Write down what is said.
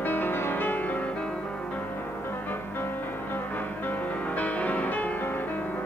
(no speech)